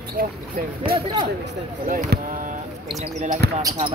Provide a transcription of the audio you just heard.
Tira, tira. Wala, yung mga kanyang nilalang yung mga kasama.